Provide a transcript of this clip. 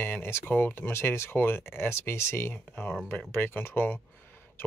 And it's called, Mercedes called it SBC, or brake control. So